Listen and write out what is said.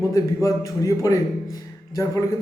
মধ্যে বিবাদ ছড়িয়ে পড়ে, যার ফলে কিন্তু।